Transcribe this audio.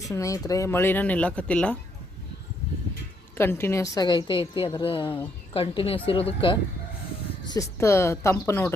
ಸ್ನೇಹಿತರೆ, ಮಳಿನ ನಿಲ್ಲಕತ್ತಿಲ್ಲ, ಕಂಟಿನ್ಯೂಸ್ ಆಗಿ ಐತೆ ಐತಿ. ಅದರ ಕಂಟಿನ್ಯೂಸ್ ಇರೋದಕ್ಕೆ ಶಿಸ್ತು ತಂಪು ನೋಡ್ರಿ.